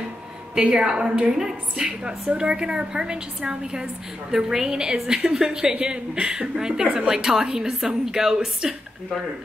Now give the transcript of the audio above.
Figure out what I'm doing next. It got so dark in our apartment just now because the rain is moving in. Ryan thinks I'm like talking to some ghost.